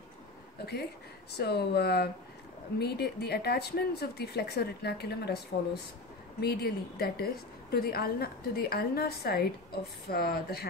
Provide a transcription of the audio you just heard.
Okay, so the attachments of the flexor retinaculum are as follows. Medially, that is, to the ulnar side of the hand.